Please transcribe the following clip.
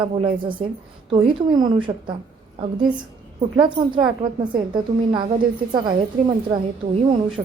बोलायचं असेल तोही तुम्ही म्हणू शकता. अगदीच कुठलाच मंत्र आठवत नसेल तर तुम्ही नागदेवतेचा गायत्री मंत्र आहे तोही म्हणू शकता.